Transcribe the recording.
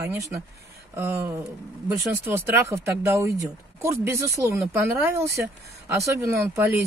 Конечно, большинство страхов тогда уйдет. Курс, безусловно, понравился, особенно он полезен.